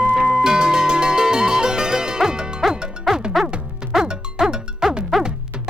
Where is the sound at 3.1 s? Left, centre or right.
Centre.